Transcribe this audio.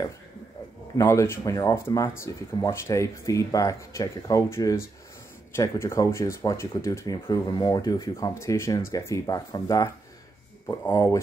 Knowledge when you're off the mats, if you can watch tape, feedback, check your coaches, check with your coaches what you could do to be improving more, do a few competitions, get feedback from that. But always